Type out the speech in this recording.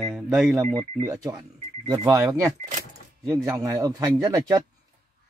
Đây là một lựa chọn tuyệt vời bác nhé. Riêng dòng này âm thanh rất là chất.